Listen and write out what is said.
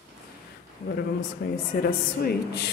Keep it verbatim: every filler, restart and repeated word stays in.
Agora vamos conhecer a suíte.